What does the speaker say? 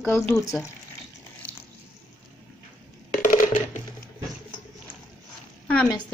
Călduță. Amestecăm.